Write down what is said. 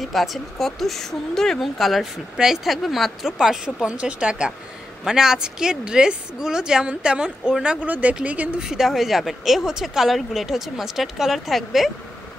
পাচ্ছেন কত সুন্দর এবং কালারফুল। প্রাইস থাকবে মাত্র 550 টাকা। মানে আজকে ড্রেসগুলো যেমন তেমন ওড়নাগুলো দেখলেই কিন্তু ফিদা হয়ে যাবেন। এ হচ্ছে কালারগুলো, এটা হচ্ছে মাস্টার্ড কালার থাকবে।